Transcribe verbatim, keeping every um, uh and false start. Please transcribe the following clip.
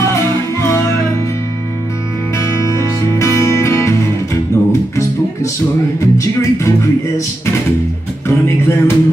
More. No hocus pocus or jiggery pokery is gonna make them.